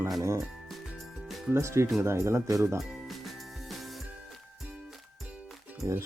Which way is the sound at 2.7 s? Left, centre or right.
Centre.